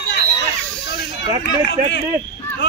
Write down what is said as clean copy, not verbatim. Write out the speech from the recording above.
Technique, technique.